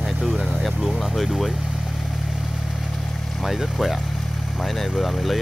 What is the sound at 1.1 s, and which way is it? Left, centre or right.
Vehicle, centre.